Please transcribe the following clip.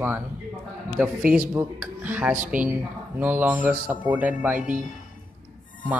The Facebook has been no longer supported by the